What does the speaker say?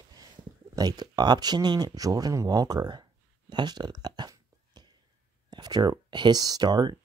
Like, optioning Jordan Walker. That's after his start.